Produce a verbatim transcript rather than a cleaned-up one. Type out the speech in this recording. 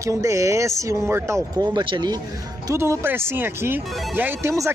Um D S, um Mortal Kombat ali, tudo no precinho aqui. E aí temos aqui